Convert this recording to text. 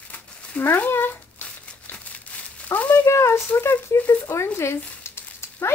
Maya! Oh my gosh, look how cute this orange is.